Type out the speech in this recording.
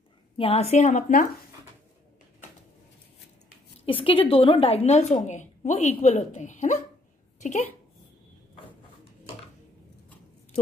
यहाँ से हम अपना इसके जो दोनों डायगोनल्स होंगे वो इक्वल होते हैं, है ना, ठीक है।